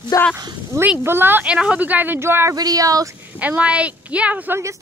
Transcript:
The link below, and I hope you guys enjoy our videos. And like, yeah, so let's get